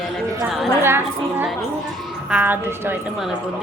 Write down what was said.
చాలా అదృష్టం ఉండాలి. ఆ అదృష్టం అయితే మనకు ఉంది.